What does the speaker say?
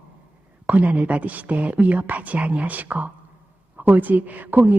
고난을 받으시되 위협하지 아니하시고 오직 공의.